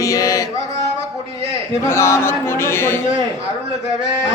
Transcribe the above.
சிவகாம கொடியே. சிவகாம கொடியே. அருளுகவே.